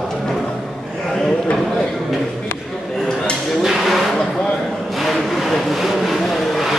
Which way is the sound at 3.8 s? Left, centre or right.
Centre.